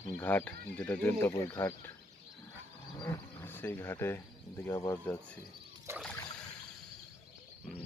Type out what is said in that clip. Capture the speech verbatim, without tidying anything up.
ঘাট, যেটা জৈন্তাপুর ঘাট, সেই ঘাটে দিকে আবার যাচ্ছি।